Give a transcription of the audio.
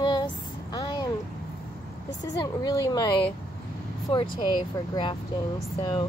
This isn't really my forte for grafting, so.